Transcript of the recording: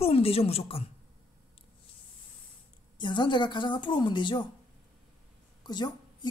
오면 되죠, 무조건. 연산자가 가장 앞으로 오면 되죠. 그죠?